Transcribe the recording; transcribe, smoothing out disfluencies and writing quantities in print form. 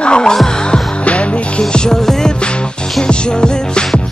Let me kiss your lips, kiss your lips.